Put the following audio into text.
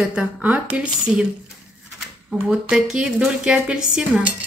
Это апельсин. Вот такие дольки апельсина.